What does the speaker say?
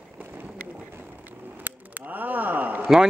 No.